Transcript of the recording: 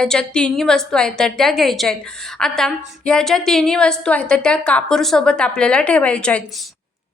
ज्या तिन्ही वस्तू आहेत तर त्या घ्यायच्या आहेत. आता ह्या ज्या तिन्ही वस्तू आहेत तर त्या कापूरसोबत आपल्याला ठेवायच्या आहेत.